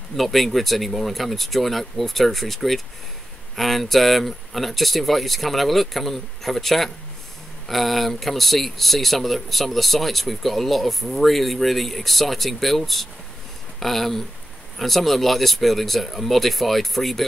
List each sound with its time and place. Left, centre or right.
0.1 s speech: centre